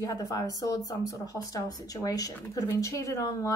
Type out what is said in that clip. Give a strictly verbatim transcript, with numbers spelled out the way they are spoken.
You have the Five of Swords, some sort of hostile situation. You could have been cheated on, lied.